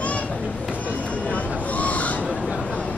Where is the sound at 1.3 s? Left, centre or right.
Left.